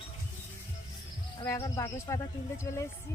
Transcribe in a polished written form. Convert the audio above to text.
আমি এখন বাসক পাতা তুলতে চলে এসেছি।